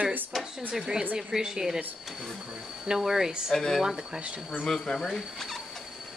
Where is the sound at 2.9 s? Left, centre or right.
Centre.